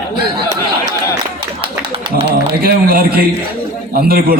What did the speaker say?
వెంకయ్య గారికి అందరికీ కూడా.